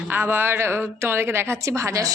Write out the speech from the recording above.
আবার তোমাদেরকে দেখাচ্ছি ভাজার।